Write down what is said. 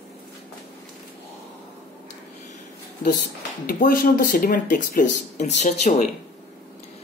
The deposition of the sediment takes place in such a way.